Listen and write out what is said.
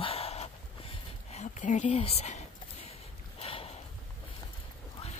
Yep, there it is.